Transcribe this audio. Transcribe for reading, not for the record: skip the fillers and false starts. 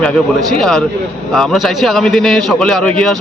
আগে বলেছি। আর আমরা চাইছি আগামী দিনে সকলে আরও এগিয়ে আসবে।